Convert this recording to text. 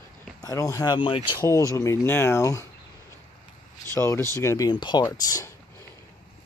I don't have my tools with me now, so this is going to be in parts.